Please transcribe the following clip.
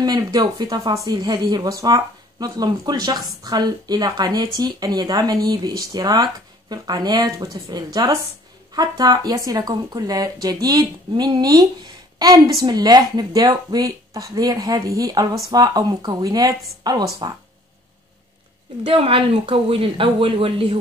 ما نبداو في تفاصيل هذه الوصفة، نطلب من كل شخص دخل إلى قناتي أن يدعمني باشتراك في القناة وتفعيل الجرس حتى يصلكم كل جديد مني. الآن بسم الله نبداو بتحضير هذه الوصفة أو مكونات الوصفة. نبداو مع المكون الأول واللي هو.